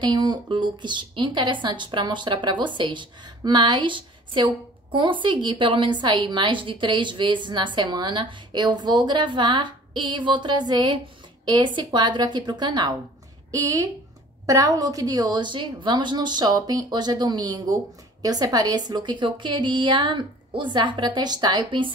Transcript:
Tenho looks interessantes para mostrar para vocês. Mas se eu conseguir pelo menos sair mais de 3 vezes na semana, eu vou gravar e vou trazer esse quadro aqui pro canal. E para o look de hoje, vamos no shopping. Hoje é domingo. Eu separei esse look que eu queria usar para testar. Eu pensei